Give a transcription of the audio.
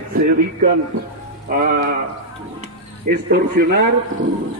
Se dedican a extorsionar.